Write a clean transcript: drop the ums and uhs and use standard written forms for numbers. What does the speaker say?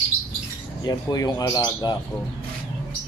Yan po yung alaga ko.